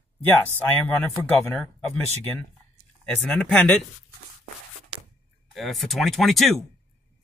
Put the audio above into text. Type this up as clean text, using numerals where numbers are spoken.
Yes, I am running for governor of Michigan as an independent for 2022.